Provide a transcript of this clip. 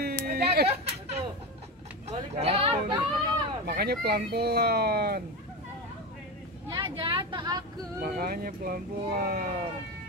Jatuh. Makanya pelan-pelan. Ya jatuh aku. Makanya pelan-pelan.